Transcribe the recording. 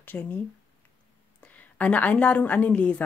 Jenny. Eine Einladung an den Leser.